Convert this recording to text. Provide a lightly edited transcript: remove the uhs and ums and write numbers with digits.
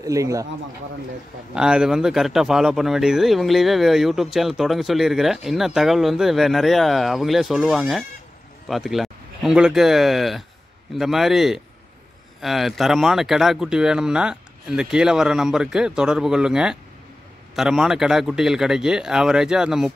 இல்லைங்களா? ஆமாங்க, பரன் லேஸ். அது வந்து கரெக்டாக ஃபாலோ பண்ண வேண்டியது. இவங்களையே யூடியூப் சேனல் தொடங்க சொல்லியிருக்கிறேன். இன்னும் தகவல் வந்து நிறையா அவங்களே சொல்லுவாங்க, பார்த்துக்கலாம். உங்களுக்கு இந்த மாதிரி தரமான கெடா குட்டி வேணும்னா இந்த கீழே வர்ற நம்பருக்கு தொடர்பு கொள்ளுங்க. தரமான கெடா குட்டிகள் கிடைக்கி. ஆவரேஜாக அந்த